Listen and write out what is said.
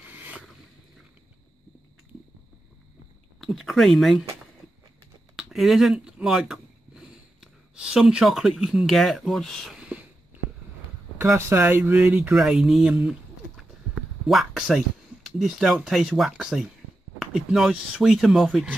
It's creamy. It isn't like some chocolate you can get what's, can I say, really grainy and waxy. This don't taste waxy. It's nice, sweet enough. It's